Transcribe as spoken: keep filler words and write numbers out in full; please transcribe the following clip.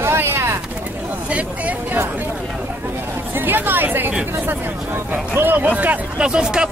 Olha, e é nós aí, o que nós fazemos? Vamos, vamos ficar, nós vamos ficar.